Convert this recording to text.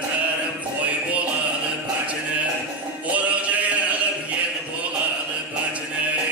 Qo'y bo'ladi pachini, o'roq jayalib yer bo'ladi pachini.